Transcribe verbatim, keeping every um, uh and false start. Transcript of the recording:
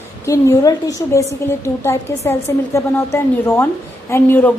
कि neural tissue basically two type के cell से मिलकर बना होता है, neuron and neuro.